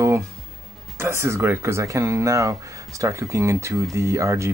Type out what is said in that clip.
So this is great because I can now start looking into the RGB.